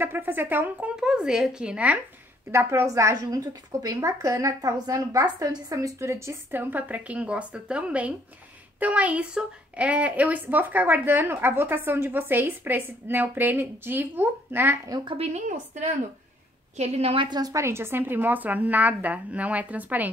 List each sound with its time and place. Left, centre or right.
0.0 s speech: right
2.5 s a woman's voice: right
17.2 s a woman's voice: right
17.6 s a woman's voice: right